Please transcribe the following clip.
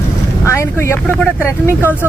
ఆయనకు ఎప్పుడు కూడా థ్రెటనింగ్ కాల్స్.